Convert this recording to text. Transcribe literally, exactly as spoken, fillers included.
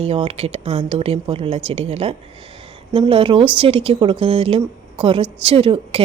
ഈ orchid, anthurium പോലുള്ള ചെടികൾ. നമ്മൾ റോസ് ചെടിക്ക് കൊടുക്കുന്നതിലും കുറച്ചൊരു.